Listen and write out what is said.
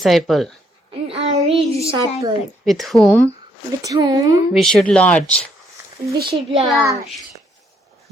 Disciple. An early disciple. With whom With whom we should lodge. We should lodge.